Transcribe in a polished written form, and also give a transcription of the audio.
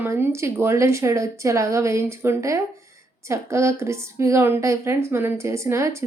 మంచి golden shade వచ్చేలాగా వేయించుకుంటే చక్కగా క్రిస్పీగా ఉంటాయి ఫ్రెండ్స్ మనం చేసిన.